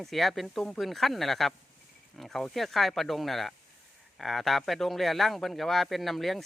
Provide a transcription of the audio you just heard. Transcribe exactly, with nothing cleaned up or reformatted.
เสียเป็นตุ่มพื้นขั้นนั่นแหละครับ เขาเชี่ยคายประดงนั่นแหละ อ่าถ้าประดงเรือลั่งเพิ่นก็ว่าเป็นน้ำเลี้ยง